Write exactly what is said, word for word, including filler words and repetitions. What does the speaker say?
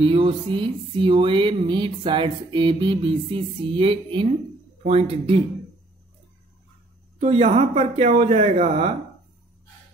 B O C C O A meet sides A B B C C A in point D. तो यहां पर क्या हो जाएगा?